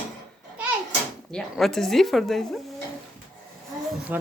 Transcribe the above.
Kijk. Ja. Wat is die voor deze? Voor.